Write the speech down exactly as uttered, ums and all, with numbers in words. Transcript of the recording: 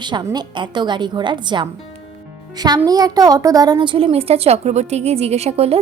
সামনে এত গাড়ি ঘোড়ার জাম। সামনেই একটা অটো দাঁড়ানো ছিল। মিস্টার চক্রবর্তী গিয়ে জিজ্ঞাসা করলো।